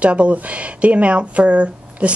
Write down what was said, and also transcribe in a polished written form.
Double the amount for the